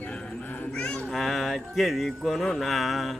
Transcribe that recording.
Ceri gono na.